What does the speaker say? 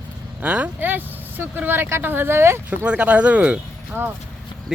হ্যাঁ, শুক্রবারে কাটা হয়ে যাবে। শুক্রবারে কাটা হয়ে যাবে। হ্যাঁ।